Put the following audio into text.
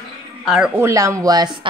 Our ulam was